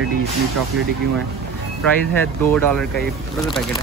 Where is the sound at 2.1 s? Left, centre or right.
Centre.